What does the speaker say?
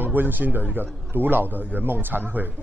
温馨的一个独老的圆梦餐会。